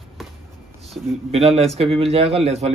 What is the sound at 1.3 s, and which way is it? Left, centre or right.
A man's voice, centre.